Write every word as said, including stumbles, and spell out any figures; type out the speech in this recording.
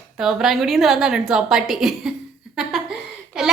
തോപ്രാംകുടിന്ന് വന്നാണ് സോപ്പാട്ടി.